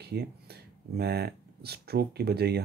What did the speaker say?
देखिए मैं स्ट्रोक की बजाय।